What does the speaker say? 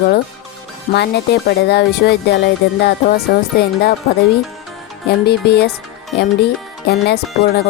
ಮಾನ್ಯತೆ ಪಡೆದ ವಿಶ್ವವಿದ್ಯಾಲಯದಿಂದ ಅಥವಾ ಸಂಸ್ಥೆಯಿಂದ ಪದವಿ MBBS, MD, MS ಪೂರ್ಣಗೊಳಿಸಿದ.